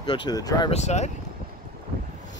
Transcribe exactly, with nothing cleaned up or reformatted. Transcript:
Go to the driver's side.